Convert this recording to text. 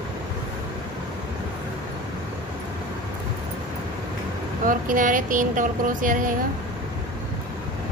और किनारे 3 double crochet रहेगा।